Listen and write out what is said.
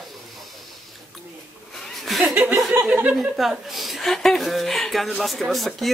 Ei mitään. Käynyt laskemassa.